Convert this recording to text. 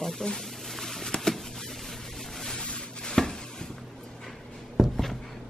Pepper.